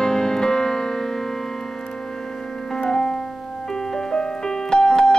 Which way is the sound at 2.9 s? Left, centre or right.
Centre.